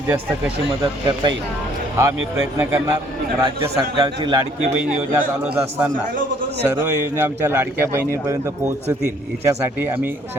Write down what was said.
जास्त कशी मदत करता येईल हा मी प्रयत्न करणार. राज्य सरकारची लाडकी बहीण योजना चालवत असताना सर्व योजना आमच्या लाडक्या बहिणीपर्यंत पोहोचतील याच्यासाठी आम्ही.